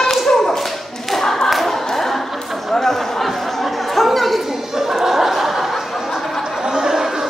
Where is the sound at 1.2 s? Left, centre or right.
Centre.